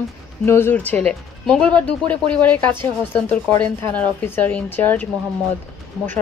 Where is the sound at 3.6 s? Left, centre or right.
Left.